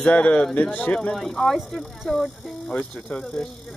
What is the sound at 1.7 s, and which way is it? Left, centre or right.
Speech, centre.